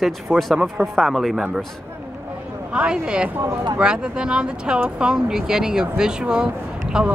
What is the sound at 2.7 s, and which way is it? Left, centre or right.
Speech, centre.